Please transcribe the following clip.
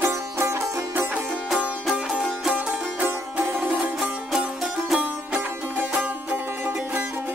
(no speech)